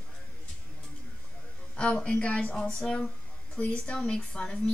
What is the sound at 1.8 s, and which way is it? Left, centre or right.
Speech, centre.